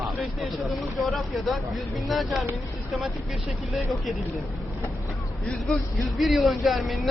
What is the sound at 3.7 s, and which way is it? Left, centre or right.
Speech, centre.